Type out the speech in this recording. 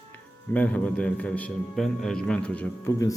Merhaba değerli kardeşlerim, ben Ercüment Hoca. Bugün